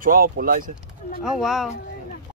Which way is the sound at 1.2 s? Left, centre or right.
Centre.